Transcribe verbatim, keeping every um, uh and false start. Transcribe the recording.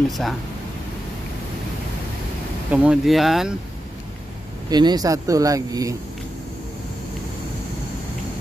Pemirsa. Kemudian ini satu lagi.